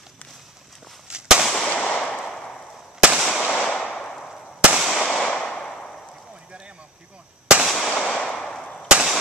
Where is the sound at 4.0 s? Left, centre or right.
Centre.